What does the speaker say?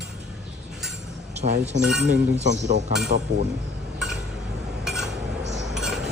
ใช้ชนิด 1-2 กิโลกรัมต่อปูน